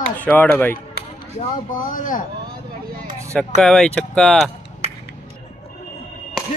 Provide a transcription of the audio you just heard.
Shot है भाई, क्या बात है, छक्का है भाई, छक्का।